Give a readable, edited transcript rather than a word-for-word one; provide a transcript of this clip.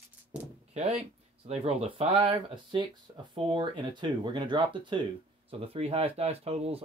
Okay, so they've rolled a 5, a 6, a 4, and a 2. We're going to drop the 2. So the 3 highest dice totals